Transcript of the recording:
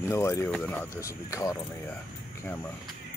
No idea whether or not this will be caught on the camera.